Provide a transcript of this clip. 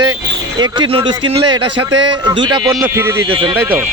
একটি নুডলস কিনলে এটার সাথে দুইটা পণ্য ফ্রি দিতেছেন, তাই তো?